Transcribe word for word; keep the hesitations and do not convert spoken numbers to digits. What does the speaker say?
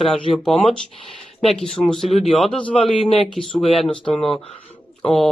Tražio pomoć. Neki su mu se ljudi odazvali, neki su ga jednostavno.